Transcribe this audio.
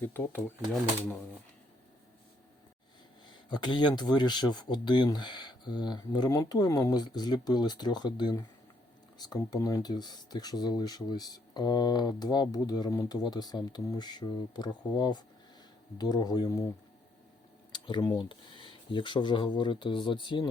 Тотал, я не знаю. А клієнт вирішив: один ми ремонтуємо, ми зліпили з трьох один з компонентів, з тих, що залишились, а два буде ремонтувати сам, тому що порахував, дорого йому ремонт. Якщо вже говорити за ціну,